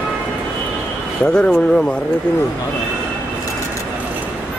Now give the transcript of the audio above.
क्या कर रहे हो? मार रहे थे नहीं?